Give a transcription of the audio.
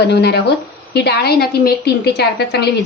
बनवणार आहोत. ही डाळ आहे ना, ती मी एक 3 ते 4 तास चांगली.